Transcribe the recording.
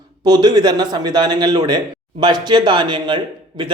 പൊതുവിതരണ സംവിധാനങ്ങളിലൂടെ ഭക്ഷ്യധാന്യങ്ങൾ.